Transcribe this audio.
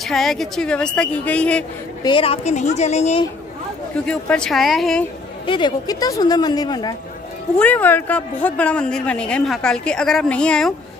छाया की अच्छी व्यवस्था की गई है, पैर आपके नहीं जलेंगे क्योंकि ऊपर छाया है। ये देखो कितना सुंदर मंदिर बन रहा है, पूरे वर्ल्ड का बहुत बड़ा मंदिर बनेगा महाकाल के। अगर आप नहीं आए हो।